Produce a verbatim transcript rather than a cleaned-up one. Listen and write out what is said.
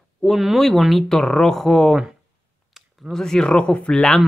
Un muy bonito rojo, no sé si rojo flama.